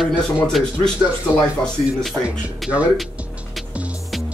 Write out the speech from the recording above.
This I'm gonna tell you, 3 steps to life I see in this fame shit. Y'all ready?